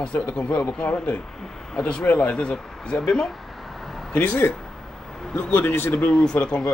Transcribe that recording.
The convertible car, aren't they? I just realised there's a, is it a Bimmer? Can you see it? Look good and you see the blue roof of the convertible.